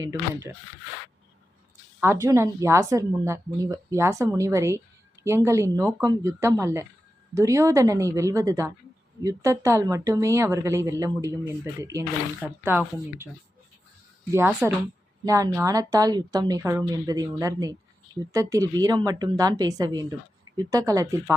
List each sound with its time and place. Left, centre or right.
0.0 s speech: centre
2.0 s speech: centre
14.3 s speech: centre